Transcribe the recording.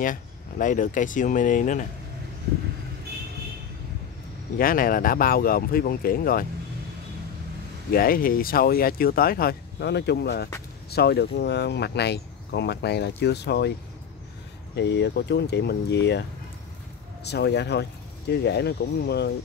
Nha. Đây được cây siêu mini nữa nè. Giá này là đã bao gồm phí vận chuyển rồi. Rễ thì soi ra chưa tới thôi. Nó nói chung là soi được mặt này, còn mặt này là chưa soi. Thì cô chú anh chị mình về soi ra thôi, chứ rễ nó cũng.